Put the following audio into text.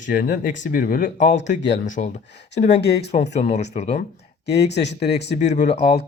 Yerinden eksi 1 bölü 6 gelmiş oldu. Şimdi ben gx fonksiyonunu oluşturdum. Gx eşittir eksi 1 bölü 6.